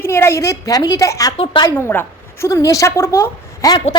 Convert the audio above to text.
এরা এদের ফ্যামিলিটা এতটাই নোংরা, শুধু নেশা করব, হ্যাঁ কোথায়।